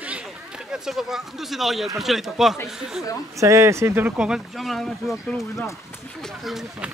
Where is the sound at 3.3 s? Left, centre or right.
Right.